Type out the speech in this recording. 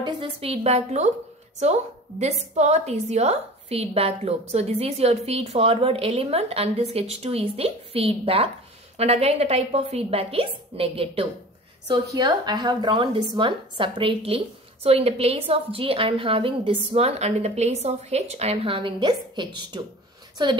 What is this feedback loop? So this part is your feedback loop. So this is your feed forward element and this H2 is the feedback. And again the type of feedback is negative. So here I have drawn this one separately. So in the place of G I am having this one, and in the place of H I am having this H2. So the